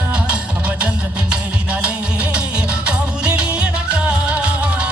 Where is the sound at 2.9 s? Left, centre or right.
Centre.